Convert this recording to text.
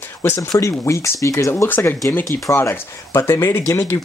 with some pretty weak speakers. It looks like a gimmicky product, but they made a gimmicky